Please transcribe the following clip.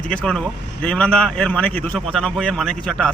জিজ্ঞেস করে নেবো যে ইমরান দা, এর মানে কি? 295 এর মানে কিছু একটা।